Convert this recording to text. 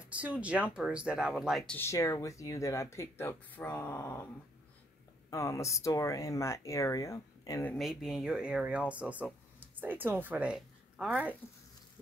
Two jumpers that I would like to share with you that I picked up from a store in my area, and it may be in your area also, so stay tuned for that. All right.